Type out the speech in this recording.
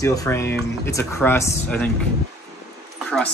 Steel frame, it's a crust, I think. Crust.